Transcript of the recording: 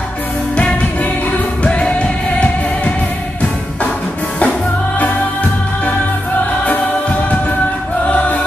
Let me hear you pray. Roar, roar, roar.